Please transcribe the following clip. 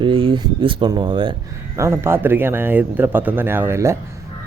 Use பண்ணுவாங்க. நானும் பார்த்துருக்கேன், ஆனால் எதில் பார்த்தேன்னு தான் ஞாபகம் இல்லை.